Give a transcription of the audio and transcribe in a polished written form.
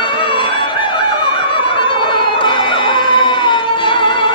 (no speech)